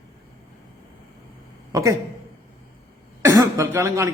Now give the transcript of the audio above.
Okay, തൽക്കാലം.